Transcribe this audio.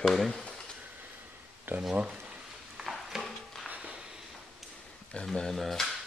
Coating done well. And then